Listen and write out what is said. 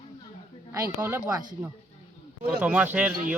Aini kau le bo asi no. গত মাসের।